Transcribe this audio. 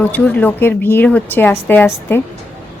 প্রচুর লোকের ভিড় হচ্ছে আস্তে আস্তে।